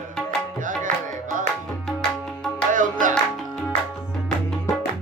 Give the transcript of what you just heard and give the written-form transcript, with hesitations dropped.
क्या कहने, वाह।